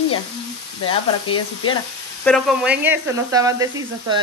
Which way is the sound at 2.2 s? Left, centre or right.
Centre.